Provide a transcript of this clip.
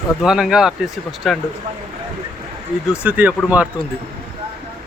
అధ్వానంగా RTC bus stand. ఈ దుస్థితి ఎప్పుడు మారుతుంది?